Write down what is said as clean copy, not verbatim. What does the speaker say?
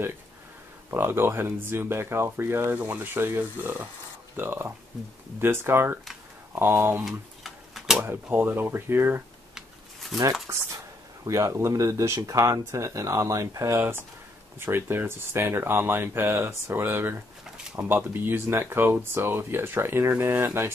But I'll go ahead and zoom back out for you guys. I wanted to show you guys the disc art. Go ahead and pull that over here. Next, we got limited edition content and online pass. It's right there. It's a standard online pass or whatever. I'm about to be using that code, so if you guys try internet, nice.